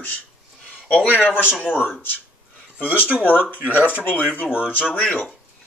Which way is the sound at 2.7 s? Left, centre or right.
Left.